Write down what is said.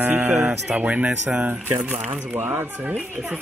Ah, está buena esa. Qué Advance Wars, ¿eh? Esa.